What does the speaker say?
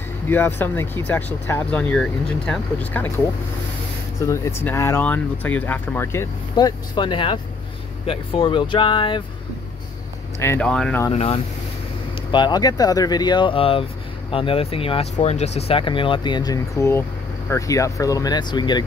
You have something that keeps actual tabs on your engine temp, which is kind of cool. So it's an add-on, looks like it was aftermarket, but it's fun to have. You got your four-wheel drive, and on and on and on. But I'll get the other video of the other thing you asked for in just a sec. I'm gonna let the engine cool or heat up for a little minute so we can get a